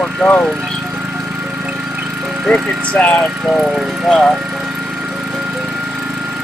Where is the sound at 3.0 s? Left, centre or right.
Left.